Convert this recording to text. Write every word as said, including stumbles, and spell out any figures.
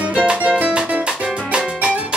(no speech)